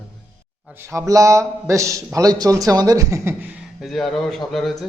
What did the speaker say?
আর শাপলা বেশ ভালোই চলছে আমাদের। এই যে আরও শাপলা রয়েছে।